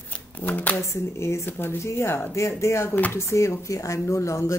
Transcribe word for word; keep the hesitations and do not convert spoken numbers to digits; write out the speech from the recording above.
Uh, person A's apology. Yeah, they, they are going to say, okay, I'm no longer